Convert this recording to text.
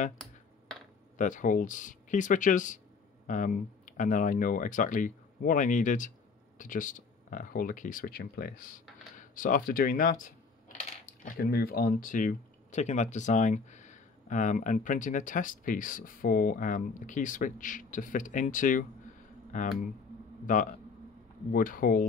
That holds key switches, and then I know exactly what I needed to just hold the key switch in place. So after doing that, I can move on to taking that design and printing a test piece for the key switch to fit into that would hold.